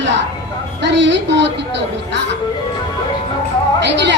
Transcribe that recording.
तरीही तो तिथं होता. ऐकल्या.